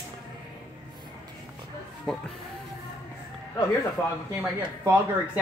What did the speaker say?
What? Oh, here's a fog machine right here. Fogger.